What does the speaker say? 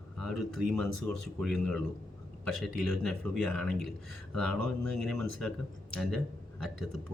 ആ ഒരു 3 months കുറച്ച് കൊഴിയുന്നേ ഉള്ളൂ. പക്ഷേ ടീലോജൻ എഫ്ലൂവിയം ആണെങ്കിൽ അതാണോ എന്ന് എങ്ങനെ മനസ്സിലാക്കുക? അതിൻ്റെ അറ്റത്ത്.